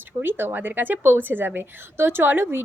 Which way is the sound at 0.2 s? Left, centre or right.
Right.